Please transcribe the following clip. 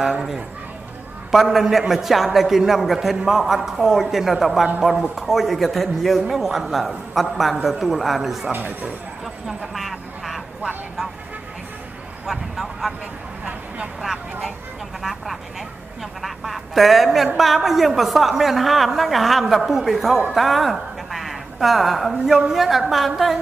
ងទេ ប៉ុន្តែអ្នកម្ចាស់ដែលគេនាំកឋិនមកអត់ខូចទេ នៅតែបានបនមកខូចឯកឋិនយើងនោះមកអត់ឡើង អត់បានទទួលអានិសង្សអីទេ។ ចុះខ្ញុំកណាថាវត្តឯនោះ វត្តឯនោះអត់មាន ខ្ញុំប្រាប់ឯនេះ ខ្ញុំកណាប្រាប់ឯនេះ ខ្ញុំកណាបាប តែមានបាបយើងប្រសក់មានហាមហ្នឹង ហាមតែពុះភិក្ខុតា កណា អើញោមញាតអត់បានទេ។